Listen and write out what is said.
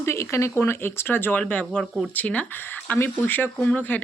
এখানে কোনো এক্সট্রা জল ব্যবহার করছি না। আমি পুঁইশাক কুমড়ো।